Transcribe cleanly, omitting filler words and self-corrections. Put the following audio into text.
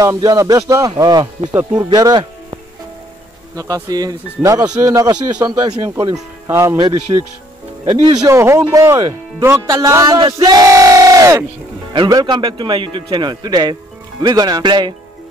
I'm Diana Besta, Mr. Turgere. Nakasi, this is Nakasi, sometimes you can call him Medi 6. And this is your homeboy, Dr. Langasi! And welcome back to my YouTube channel. Today, we're gonna play.